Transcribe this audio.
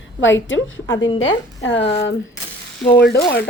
വൈറ്റും അതിന്റെ ഗോൾഡും.